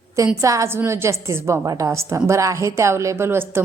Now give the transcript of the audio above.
त्यांचा अजूनच जास्तीच बोबाटा असतं. बरं, आहे त्या अवेलेबल वस्तू.